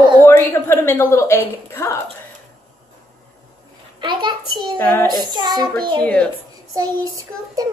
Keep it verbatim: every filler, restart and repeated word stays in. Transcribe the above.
Or you can put them in the little egg cup. I got two little That is super strawberries. Cute. So you scoop them.